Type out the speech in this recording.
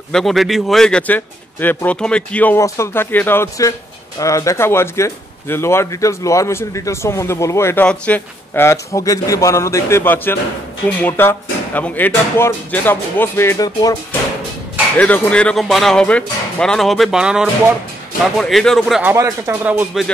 দেখুন রেডি হয়ে গেছে। যে প্রথমে কি অবস্থাতে থাকে এটা হচ্ছে দেখাবো আজকে, যে লোহার details, লোহার মেশিন ডিটেলস সম্বন্ধে বলবো। এটা হচ্ছে 6 গেজ দিয়ে বানানো, দেখতেই পাচ্ছেন খুব মোটা। এবং এটার পর যেটা বসবে, এটার পর এই দেখুন এরকম বানানো হবে। বানানোর পর তারপর এটার উপরে আবার একটা চাদরা বসবে।